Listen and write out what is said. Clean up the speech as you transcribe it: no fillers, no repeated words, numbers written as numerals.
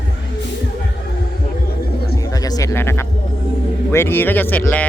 ตอนนี้ก็จะเสร็จแล้วนะครับ เวทีก็จะเสร็จแล้ว